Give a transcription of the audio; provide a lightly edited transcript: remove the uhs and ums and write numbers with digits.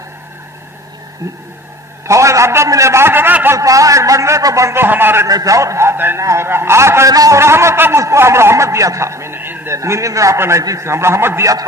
फवाइद अब्दम मिन इबादना, फल पाया एक बंदे को बंदो हमारे में से, और आतैना रहमत, उसको हम रहमत दिया था, मिन इंदिना, अपने नजदीक से हम रहमत दिया था।